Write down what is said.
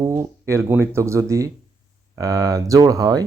এর গুণিতক যদি জোড় হয়।